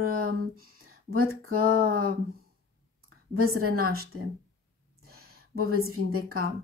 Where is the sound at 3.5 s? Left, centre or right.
Right.